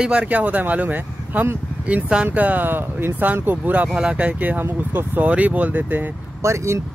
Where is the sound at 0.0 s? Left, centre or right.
Centre.